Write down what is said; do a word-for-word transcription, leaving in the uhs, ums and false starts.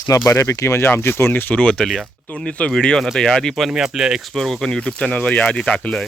ना बऱ्यापैकी म्हणजे आमची तोडणी सुरू होतली. या तोडणीचा व्हिडिओ ना तर याआधी पण मी आपल्या एक्सप्लोर कोकण यूट्यूब चॅनलवर याआधी टाकलं आहे.